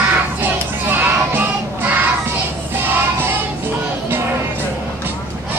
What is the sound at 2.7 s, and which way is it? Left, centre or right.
Music, right.